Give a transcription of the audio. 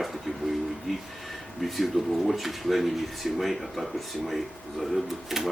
Учасників бойових дій, бійців добровольців, членів їх сімей, а також сімей загиблих, померлих.